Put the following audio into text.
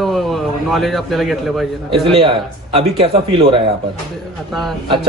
Knowledge आपल्याला घेतलं पाहिजे ना. इसलिए आए. अभी कैसा फील हो रहा है यहाँ पर? आता. अच्छा.